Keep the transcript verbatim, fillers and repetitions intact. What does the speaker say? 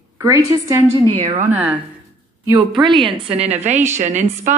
Greatest engineer on earth. Your brilliance and innovation inspire.